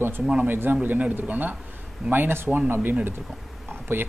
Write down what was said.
சும்மா நம்ம எக்ஸாம்பிளுக்கு என்ன எடுத்திருக்கோம்னா -1 அப்படின்னு எடுத்திருக்கோம். அப்போ.